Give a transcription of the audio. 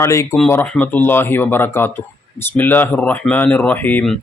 അലൈക്കും വറഹ്മത്തുള്ളാഹി വബറകാതുഹു. ബിസ്മില്ലാഹിർ റഹ്മാനിർ റഹീം.